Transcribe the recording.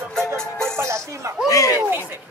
Yo voy pa' la cima. Dice.